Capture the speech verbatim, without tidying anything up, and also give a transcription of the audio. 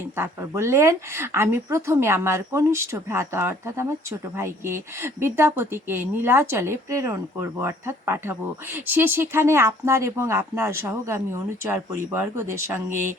তারপর বললেন, আমি প্রথমে আমার কনিষ্ঠ ভ্রাতা অর্থাৎ আমার ছোট ভাইকে বিদ্যাপতিকে নীলাচলে প্রেরণ করব, অর্থাৎ পাঠাবো। সে সেখানে আপনার এবং আপনার সহগামী অনুচর পরিবর্গদের সঙ্গে।